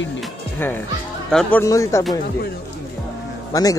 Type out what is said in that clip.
হ্যাঁ, তারপর নদী, তারপর ইন্ডিয়া। মানে।